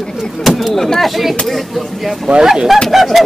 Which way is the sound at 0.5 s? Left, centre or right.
Centre.